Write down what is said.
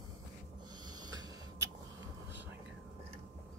(no speech)